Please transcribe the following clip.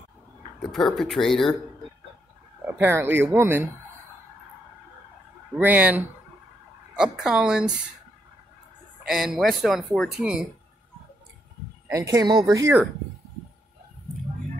The perpetrator, apparently a woman, ran up Collins and west on 14th and came over here.